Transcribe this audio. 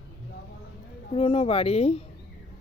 পুরনো বাড়ি।